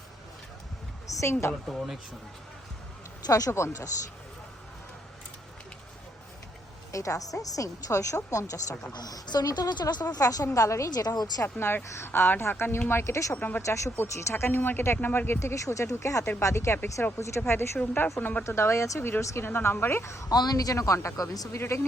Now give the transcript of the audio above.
Same দাম। কালারটা অনেক সুন্দর। 650। এটা আছে সেম 650 টাকা। সো নিতে হলে চলে আসতে হবে ফ্যাশন গ্যালারি, যেটা হচ্ছে আপনার ঢাকা নিউ মার্কেটে, shop number 425। Dhaka new মার্কেটে 1 নম্বর গেট থেকে সোজা ঢুকে হাতের বাদিকে অ্যাপেক্সের অপোজিটে ভাইদের শোরুমটা। আর ফোন নাম্বার তো দেওয়াই আছে ভিডিওর স্ক্রিনে দেওয়া নাম্বারে, অনলাইনের জন্য কন্ট্যাক্ট করবেন। সো ভিডিওটা এখানে।